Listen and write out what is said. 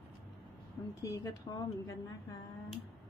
บางทีก็ท้อเหมือนกันนะคะ